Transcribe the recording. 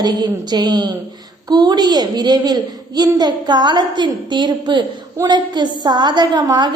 தருகின்றேன். கூடிய விரைவில் இந்த காலத்தின் தீர்ப்பு உனக்கு சாதகமாக.